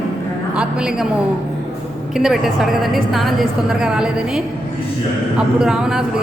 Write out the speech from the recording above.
ఆత్మలింగము కింద పెట్టేస్తాడు కదండి, స్నానం చేసి తొందరగా రాలేదని. అప్పుడు రావణాసురుడు.